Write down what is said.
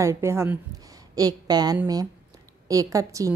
Side पे हम एक पैन में 1 कप चीनी।